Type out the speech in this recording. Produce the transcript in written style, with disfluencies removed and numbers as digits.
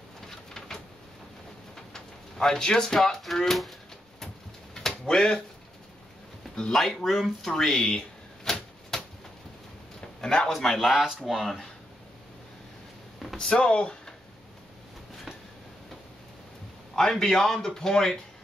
I just got through with Lightroom 3, and that was my last one. So I'm beyond the point.